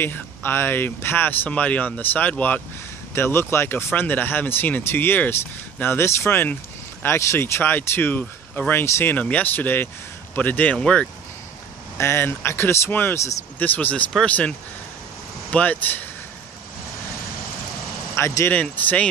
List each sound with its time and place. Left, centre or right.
0.0 s speech: left
7.2 s speech: left
8.8 s speech: left
9.1 s speech: centre
12.0 s speech: left; by 14.5 s centre
15.5 s speech: left
18.1 s speech: left
18.5 s speech: centre